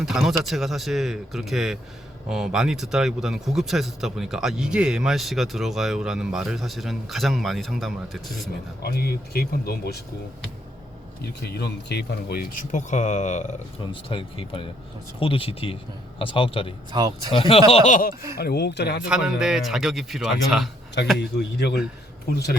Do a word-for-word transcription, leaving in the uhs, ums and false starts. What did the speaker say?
단어 자체가 사실 그렇게 어, 많이 듣다기보다는 고급차에서 듣다 보니까 아, 이게 엠알씨가 들어가요라는 말을 사실은 가장 많이 상담을 할 때 듣습니다. 그러니까. 아니, 이게 계기판 너무 멋있고 이렇게 이런 계기판은 거의 슈퍼카 그런 스타일 계기판이에요. 그렇죠. 포드 지티 네. 한 사억짜리. 사억짜리. 아니, 오억짜리 한 사는데 자격이 필요한 차. 자기 그 이력을 포드차를.